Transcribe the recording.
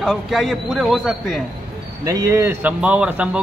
क्या ये पूरे हो सकते हैं? नहीं, ये संभव और असंभव।